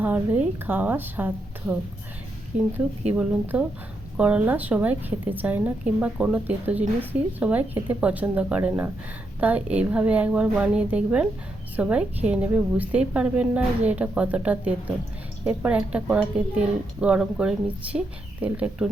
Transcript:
তাহলেই খাওয়া সার্থক। কিন্তু কী বলুন তো, করলা সবাই খেতে চায় না, কিংবা কোনো তেতো জিনিসই সবাই খেতে পছন্দ করে না। তাই এইভাবে একবার বানিয়ে দেখবেন, সবাই খেয়ে নেবে, বুঝতেই পারবেন না যে এটা কতটা তেতো। এরপর একটা কড়াতে তেল গরম করে নিচ্ছি। তেলটা একটু।